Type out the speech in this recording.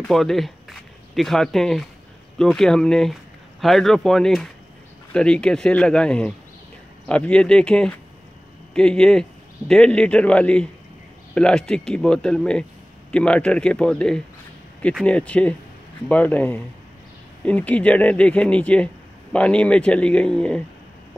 पौधे दिखाते हैं जो कि हमने हाइड्रोपोनिक तरीके से लगाए हैं। आप ये देखें कि ये 1.5 लीटर वाली प्लास्टिक की बोतल में टमाटर के पौधे कितने अच्छे बढ़ रहे हैं। इनकी जड़ें देखें नीचे पानी में चली गई हैं।